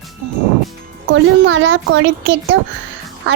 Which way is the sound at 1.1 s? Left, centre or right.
Right.